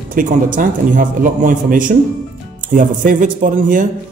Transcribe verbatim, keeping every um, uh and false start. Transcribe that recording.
Click on the tank and you have a lot more information. You have a favorites button here.